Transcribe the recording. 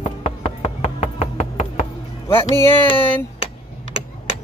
Let me in.